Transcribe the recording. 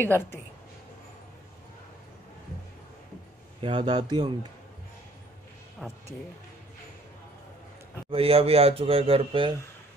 करती। याद आती है उनकी? आती है। भैया भी आ चुका है घर पे।